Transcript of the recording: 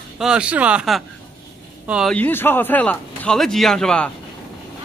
啊，是吗？哦，已经炒好菜了，炒了几样是吧？